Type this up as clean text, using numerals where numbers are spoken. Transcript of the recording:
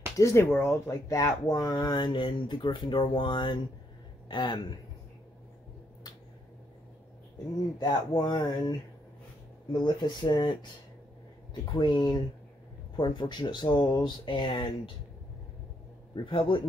Disney World, like that one and the Gryffindor one, that one, Maleficent, the Queen, Poor Unfortunate Souls, and Republic.